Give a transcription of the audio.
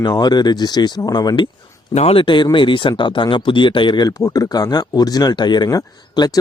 6 registration ஆன வண்டி. 4 டயருமே ரீசெண்டாக தாங்க புதிய டயர்கள் போட்டிருக்காங்க. ஒரிஜினல் டயருங்க. கிளச்சு.